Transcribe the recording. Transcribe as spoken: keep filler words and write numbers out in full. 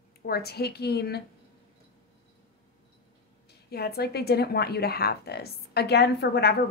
Or taking, yeah, it's like they didn't want you to have this. Again, for whatever